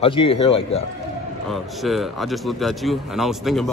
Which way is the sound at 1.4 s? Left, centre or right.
Centre.